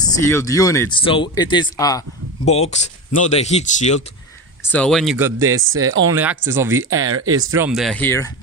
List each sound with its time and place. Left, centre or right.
0.3 s speech: centre
4.6 s speech: centre
6.8 s speech: right
7.3 s speech: centre